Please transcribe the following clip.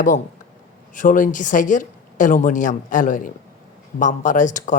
এবং 16 ইঞ্চি সাইজের aluminium alloy rim, বাম্পারাইজড।